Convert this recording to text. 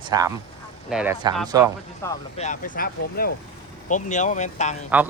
สามได้ละสามซอง ไปอาบไปสระผมเร็ว ผมเหนียวว่าแม่นตัง เอา